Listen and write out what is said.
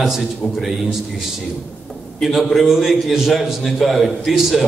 Українських сіл. І на превеликий жаль зникають ті села.